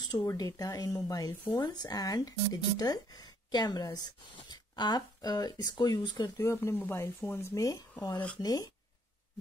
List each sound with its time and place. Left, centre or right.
0.4 s speech: left
6.5 s speech: left